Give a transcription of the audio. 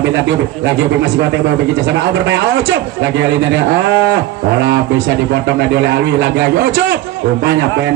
Lagi Upi masih kuat bekerja sama, oh berbahaya Ucup lagi kali ini, oh bola bisa dipotong tadi oleh Alwi, lagi-lagi Ucup umpannya.